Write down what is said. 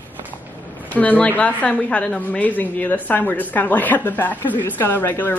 And then like last time we had an amazing view. This time we're just kind of like at the back because we just got a regular